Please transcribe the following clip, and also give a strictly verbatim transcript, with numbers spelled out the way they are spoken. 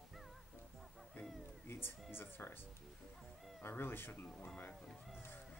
It is a threat. I really shouldn't automatically.